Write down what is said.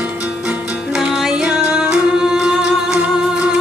来呀。